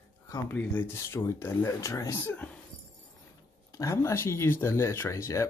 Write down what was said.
I can't believe they destroyed their litter trays. I haven't actually used their litter trays yet.